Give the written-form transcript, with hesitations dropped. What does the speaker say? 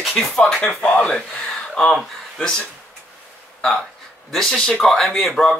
Keep fucking falling. This is shit called NBA Brawl.